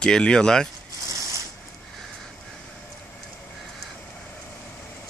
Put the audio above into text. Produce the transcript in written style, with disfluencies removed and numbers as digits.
Geliyorlar.